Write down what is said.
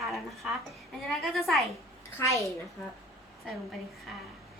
แล้วนะคะหลังจากนั้นก็จะใส่ ไข่นะครับ ใส่ลงไปเลยค่ะ